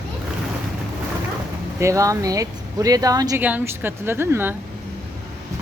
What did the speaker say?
Devam et. Buraya daha önce gelmiştik, hatırladın mı?